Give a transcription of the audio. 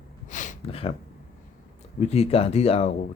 นะครับ วิธีการที่เอา